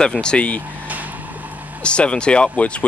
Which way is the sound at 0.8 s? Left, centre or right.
Right.